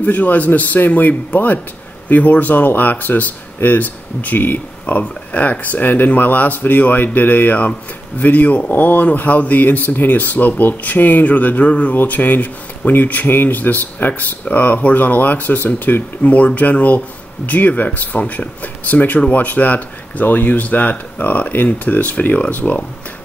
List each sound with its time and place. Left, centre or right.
0.0 s speech: left
11.9 s speech: left